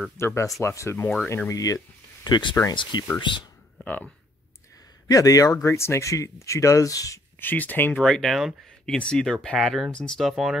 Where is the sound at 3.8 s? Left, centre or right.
Centre.